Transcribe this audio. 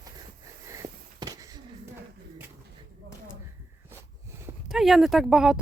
Та я не так багато.